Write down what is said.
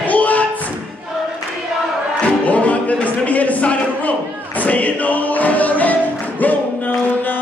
What? Oh my goodness, let me hear the side of the room. Saying don't worry, oh no, no.